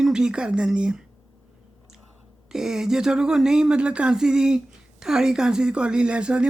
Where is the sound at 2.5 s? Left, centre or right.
Centre.